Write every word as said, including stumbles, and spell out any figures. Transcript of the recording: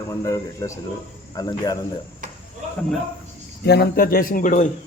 मंडळ भेटलं सगळं, आनंदी आनंद. यानंतर जयसिंग बिडवई.